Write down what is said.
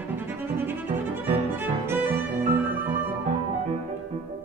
(no speech)